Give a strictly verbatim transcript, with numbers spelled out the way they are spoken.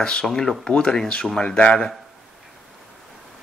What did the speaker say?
Y lo pudre en su maldad.